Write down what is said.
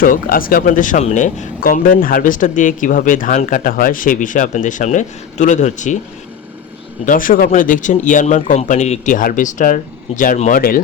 দর্শক, আজকে আপনাদের সামনে কম্বাইন হারভেস্টার দিয়ে কিভাবে ধান কাটা হয় সেই বিষয়ে আপনাদের সামনে তুলে ধরছি। দর্শক, আপনারা দেখছেন ইয়ানমার কোম্পানির একটি হারভেস্টার, যার মডেল।